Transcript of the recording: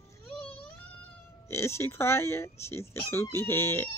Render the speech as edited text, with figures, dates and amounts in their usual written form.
Is she crying? She's the poopy head.